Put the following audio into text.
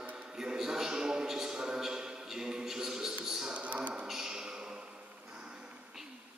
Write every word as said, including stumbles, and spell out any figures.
i aby zawsze mogli Ci składać dzięki przez Chrystusa, Pana naszego. Amen.